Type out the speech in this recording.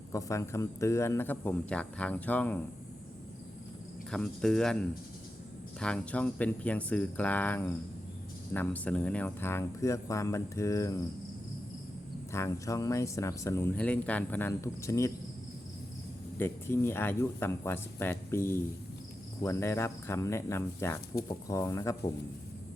ก็ฟังคำเตือนนะครับผมจากทางช่อง คำเตือน ทางช่องเป็นเพียงสื่อกลาง นำเสนอแนวทางเพื่อความบันเทิง ทางช่องไม่สนับสนุนให้เล่นการพนันทุกชนิด เด็กที่มีอายุต่ำกว่า 18 ปี ควรได้รับคำแนะนำจากผู้ปกครองนะครับผม